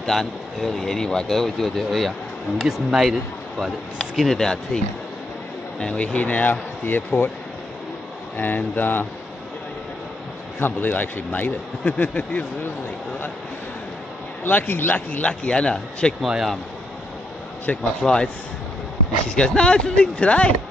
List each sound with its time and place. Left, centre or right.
0.0 s a man's voice: centre; by 7.2 s left
8.4 s a man's voice: left
10.6 s a man's voice: left
14.4 s a man's voice: left; by 16.2 s centre
16.3 s speech: centre
17.8 s speech: centre
19.3 s speech: centre